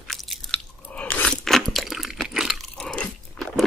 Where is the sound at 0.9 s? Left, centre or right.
Left.